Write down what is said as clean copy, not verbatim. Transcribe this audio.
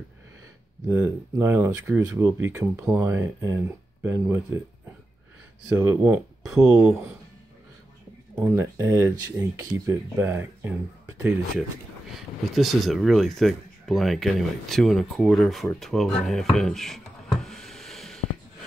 The nylon screws will be compliant and bend with it, so it won't pull on the edge and keep it back and potato chip. But this is a really thick blank anyway, 2 1/4 for 12.5 inch.